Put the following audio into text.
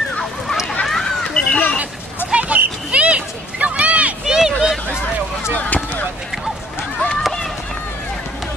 用力！